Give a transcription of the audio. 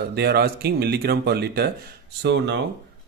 They are asking milligram per liter. So now